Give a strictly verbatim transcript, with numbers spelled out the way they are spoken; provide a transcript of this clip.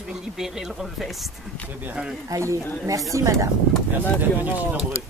Je vais libérer le reveste. Très bien. Allez, merci madame. Merci d'être venus si nombreux.